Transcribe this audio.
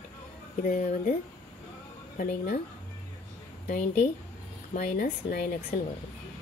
இது வந்து பண்ணிங்கன்னா 90 மைனஸ் 9xன்னு வரும்.